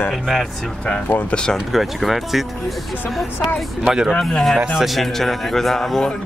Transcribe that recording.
Egy Merci után. Pontosan, követjük a Mercit. Magyarok messze sincsenek igazából.